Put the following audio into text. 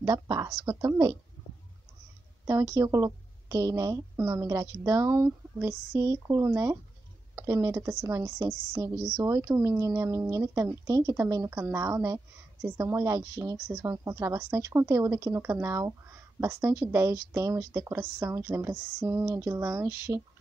Da Páscoa também. Então, aqui eu coloquei, né, o nome gratidão, o versículo, né? 1 Tessalonicenses 5:18, o menino e a menina, que tem aqui também no canal, né? Vocês dão uma olhadinha, que vocês vão encontrar bastante conteúdo aqui no canal, bastante ideia de temas, de decoração, de lembrancinha, de lanche.